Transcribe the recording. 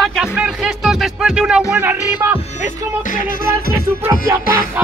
Que hacer gestos después de una buena rima es como celebrarse su propia paja.